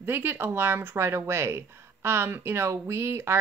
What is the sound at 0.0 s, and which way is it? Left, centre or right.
Speech, right.